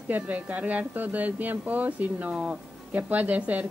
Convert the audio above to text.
Que recargar todo el tiempo, sino que puede ser.